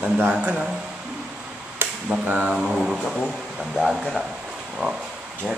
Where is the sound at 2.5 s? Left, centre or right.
Centre.